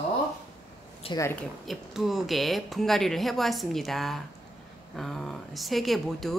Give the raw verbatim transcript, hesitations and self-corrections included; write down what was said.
제가 이렇게 예쁘게 분갈이를 해보았습니다. 어, 세 개 모두.